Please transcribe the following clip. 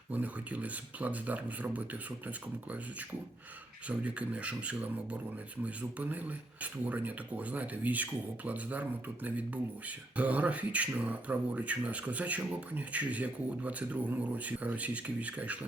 Вони хотіли плацдарм зробити в Сотницькому Козачку. Завдяки нашим силам оборони ми зупинили. Створення такого, знаєте, військового плацдарму тут не відбулося. Географічно праворуч у нас Козача Лопань, через яку у 22-му році російські війська йшли.